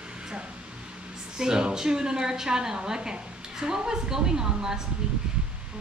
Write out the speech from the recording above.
So stay tuned on our channel. Okay. So what was going on last week?